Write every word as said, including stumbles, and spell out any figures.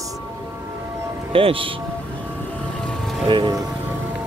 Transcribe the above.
Henshi. Eh.